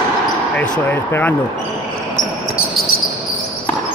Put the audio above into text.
Eso es, pegando.